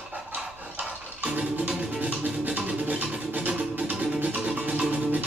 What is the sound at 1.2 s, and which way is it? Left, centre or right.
Music, right.